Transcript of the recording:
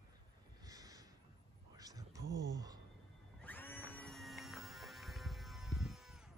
Watch that pool.